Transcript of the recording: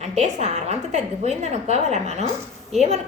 అంటే సారవంత తగ్గిపోయింది అనుకోవాలా మనం? ఏమను?